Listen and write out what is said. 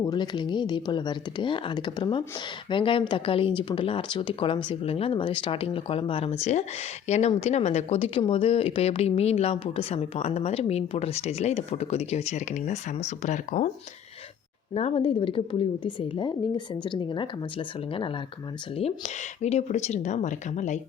உருளைக்கிழங்கு இதே போல் வறுத்துட்டு அதுக்கப்புறமா வெங்காயம், தக்காளி, இஞ்சி பூண்டெல்லாம் அரைச்சி ஊற்றி குழம்பு செய்வோம் இல்லைங்களா, அந்த மாதிரி ஸ்டார்டிங்கில் குழம்பு ஆரம்பித்து எண்ணெய் ஊற்றி நம்ம அந்த கொதிக்கும் போது இப்போ எப்படி மீன்லாம் போட்டு சமைப்போம் அந்த மாதிரி மீன் போடுற ஸ்டேஜில் இதை போட்டு கொதிக்க வச்சு இறக்குனிங்கன்னா செம்ம சூப்பராக இருக்கும். நான் வந்து இது வரைக்கும் புளி ஊற்றி செய்யலை. நீங்கள் செஞ்சுருந்தீங்கன்னா கமெண்ட்ஸில் சொல்லுங்கள் நல்லா இருக்குமான்னு சொல்லி. வீடியோ பிடிச்சிருந்தா மறக்காமல் லைக்.